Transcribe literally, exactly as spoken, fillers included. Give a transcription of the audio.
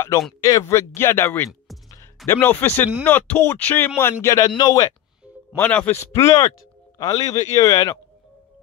Down every gathering. Them now facing no two, three man gather nowhere. Man have to splurt and leave the area, you know.